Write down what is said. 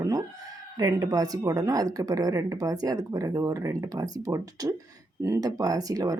2 பாசி போடணும். அதுக்கு பிறகு 2 பாசி, அதுக்கு பிறகு ஒரு 2 பாசி போட்டுட்டு இந்த பாசியில் வரும்.